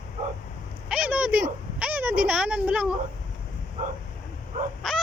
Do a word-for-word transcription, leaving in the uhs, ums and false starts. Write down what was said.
Ayan o, din, ayan o, dinaanan mo lang oh.